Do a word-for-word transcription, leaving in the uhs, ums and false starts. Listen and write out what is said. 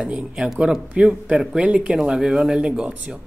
E ancora più per quelli che non avevano il negozio.